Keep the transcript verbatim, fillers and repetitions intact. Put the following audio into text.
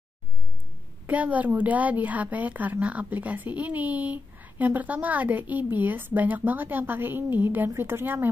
Gambar mudah di H P karena aplikasi ini. Yang pertama ada Ibis, banyak banget yang pakai ini dan fiturnya memang.